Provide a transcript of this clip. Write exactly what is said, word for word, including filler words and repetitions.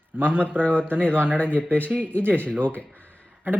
మహమ్మద్ ప్రవక్తని ఏదో అన్నాడని చెప్పేసి ఇది చేసిళ్ళు. ఓకే, అంటే.